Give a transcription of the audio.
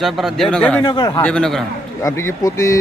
জয়পাড়া দেবীনগর। দেবীনগর হাট। দেবীনগর হাট। আপনি কি প্রতি